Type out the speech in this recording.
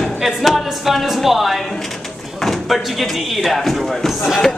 It's not as fun as wine, but you get to eat afterwards.